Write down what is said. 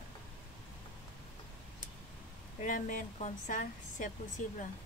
La main comme ça, c'est possible.